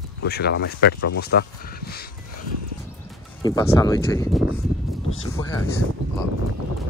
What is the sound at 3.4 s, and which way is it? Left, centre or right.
Speech, centre.